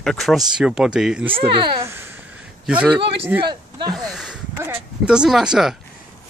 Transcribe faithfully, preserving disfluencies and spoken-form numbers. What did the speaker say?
Across your body instead yeah. of... You throw, oh, you want me to throw it that way? Okay. It doesn't matter.